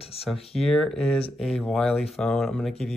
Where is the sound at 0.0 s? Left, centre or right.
Centre.